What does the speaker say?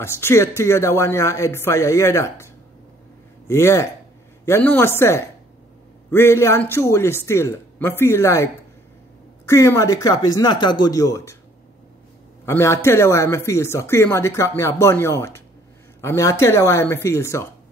Straight to you, that one your head fire, hear that? Yeah. You know, say, really and truly still, I feel like Cream of the Crop is not a good youth. I mean, I tell you why I feel so. Cream of the Crop, me a burn you out. I mean, I tell you why I feel so.